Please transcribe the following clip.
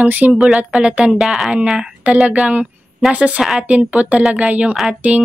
Simbolo at palatandaan na talagang nasa sa atin po talaga yung ating